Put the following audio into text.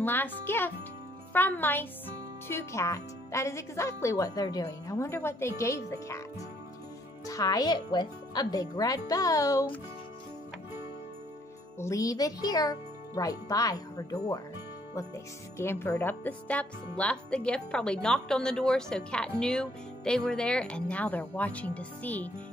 Last gift from mice to cat. That is exactly what they're doing. I wonder what they gave the cat. Tie it with a big red bow. Leave it here right by her door. Look, they scampered up the steps, left the gift, probably knocked on the door so cat knew they were there, and now they're watching to see